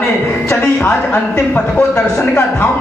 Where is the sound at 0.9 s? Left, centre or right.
Left.